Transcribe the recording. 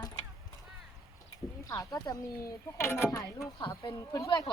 นี่ค่ะก็จะมีทุกคนมาถ่ายรูปค่ะ เป็นเพื่อนๆของ